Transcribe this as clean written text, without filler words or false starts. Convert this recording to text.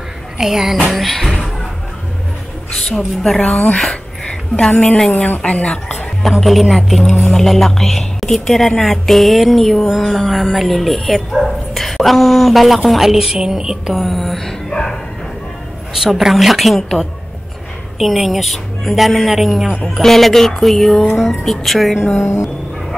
Ayan. Sobrang dami na niyang anak. Tanggalin natin yung malalaki. Titira natin yung mga maliliit. Ang balak kong alisin itong sobrang laking tot. Tingnan nyo, ang dami na rin niyang ugat. Ilalagay ko yung picture nung